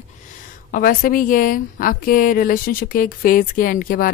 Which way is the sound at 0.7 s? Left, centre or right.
Left.